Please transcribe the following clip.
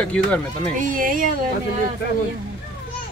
Aquí duerme también. Y ella duerme también.